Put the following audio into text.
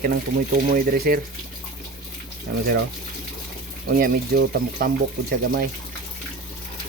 Kanang tumoy-tumoy diri, sir. Ano, sir, oh? Unya medyo tambok-tambok pud siya gamay.